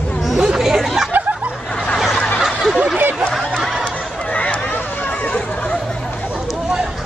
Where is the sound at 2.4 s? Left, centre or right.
Centre.